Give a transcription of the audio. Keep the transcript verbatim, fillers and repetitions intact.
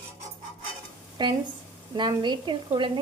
Friends, நம் வீட்டில் குழந்தை.